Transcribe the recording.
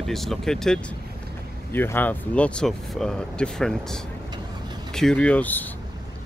It is located. You have lots of different curios.